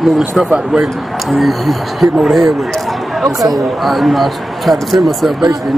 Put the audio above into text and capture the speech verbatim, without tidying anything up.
Moving the stuff out of the way, and he, he hit me over the head with it. Okay. And so I, you know, I tried to defend myself basically.